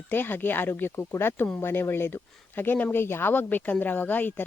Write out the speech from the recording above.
ಹಾಗೆ ಆರೋಗ್ಯಕ್ಕೂ ಕೂಡ ತುಂಬಾ ಒಳ್ಳೆಯದು. ಹಾಗೆ ನಮಗೆ ಯಾವಾಗ ಬೇಕಂದ್ರೆ ಆವಾಗ ಈ ಥರ.